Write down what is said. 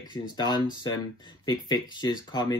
Predictions done, some big fixtures coming.